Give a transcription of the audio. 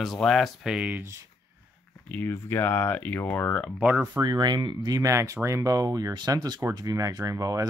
His last page, you've got your Butterfree VMAX Rainbow, your Centiskorch VMAX Rainbow. As